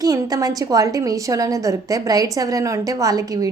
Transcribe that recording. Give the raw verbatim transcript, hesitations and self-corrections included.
ఇంత మంచి క్వాలిటీ మీషోలోనే దొరుకుతాయి. బ్రైడ్స్ ఎవరైనా ఉంటే వాళ్ళకి.